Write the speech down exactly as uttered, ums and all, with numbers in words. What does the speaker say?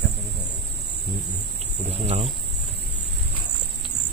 Mm-mm. Udah senang.